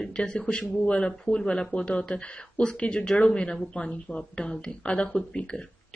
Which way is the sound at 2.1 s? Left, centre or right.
Left.